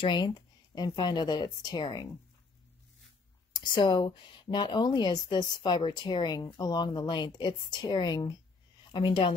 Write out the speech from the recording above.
Strength and find out that it's tearing. So not only is this fiber tearing along the length, it's tearing, I mean down